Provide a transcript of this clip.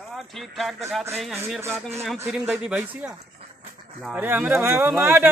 हाँ, ठीक ठाक दिखात रही, हमारे बात में हम फ्री में दे दी भैंसिया। अरे हमरे भाई मार।